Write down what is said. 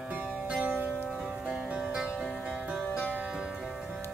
(no speech)